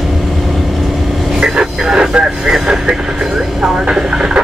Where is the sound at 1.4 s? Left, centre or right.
Centre.